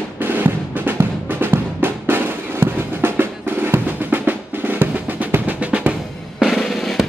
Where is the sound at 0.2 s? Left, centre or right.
Right.